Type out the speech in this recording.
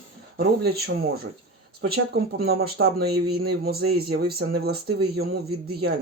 Роблять, що можуть. З початком повномасштабної війни в музеї з'явився невластивий йому вид діяльності.